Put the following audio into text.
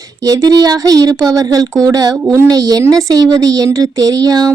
எதிரியாக இருப்பவர்கள் கூட உன்னை என்ன செய்வது என்று தெரியாமல்.